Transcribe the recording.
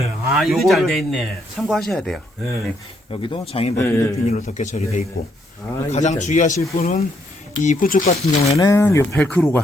아, 이거 잘 돼 있네. 참고하셔야 돼요. 네. 네, 여기도 장인 버튼도 비닐로 덮개 처리돼 있고 가장 아, 이거 주의하실 분은 이 입구 쪽 같은 경우에는 이 벨크로가.